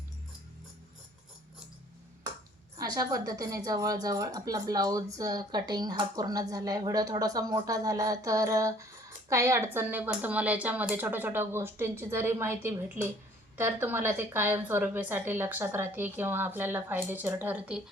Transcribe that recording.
अशा पद्धतीने जवळजवळ आपला ब्लाऊज कटिंग हा पूर्ण झाला आहे. व्हिडिओ थोडासा मोठा झाला तर काही अडचण नाही, पण तुम्हाला याच्यामध्ये छोट्या छोट्या गोष्टींची जरी माहिती भेटली तर तुम्हाला ते कायमस्वरूपीसाठी लक्षात राहते किंवा आपल्याला फायदेशीर ठरते.